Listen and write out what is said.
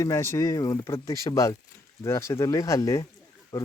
मी अशी प्रत्यक्ष बाग द्राक्ष तर लई खाल्ले.